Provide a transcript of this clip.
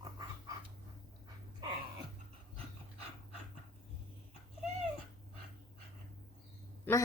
มห